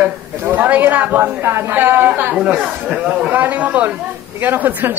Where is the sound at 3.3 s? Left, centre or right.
Right.